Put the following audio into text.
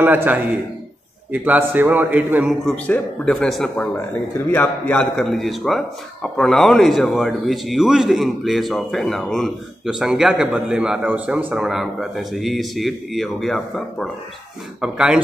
आना चाहिए। ये क्लास 7 और 8 में मुख्य रूप से डेफिनेशन पढ़ना है, लेकिन फिर भी आप याद कर लीजिए इसको। A pronoun is a word which used in place of a noun, जो संज्ञा के बदले में आता है उसे हम सर्वनाम कहते हैं। ही, शी, इट, ये हो गया आपका प्रोनाउन। अब काइंड्स।